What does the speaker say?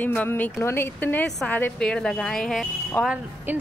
Mummy उन्होंने इतने सारे पेड़ लगाए हैं और इन।